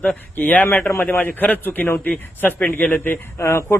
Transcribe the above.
की या मॅटरमध्ये माझी खरंच चुकी नव्हती, सस्पेंड केलं ते खोटं.